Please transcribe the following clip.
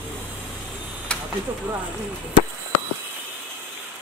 अभी तो पूरा आगे।